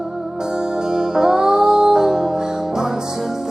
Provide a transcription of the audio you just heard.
Oh, 1, 2.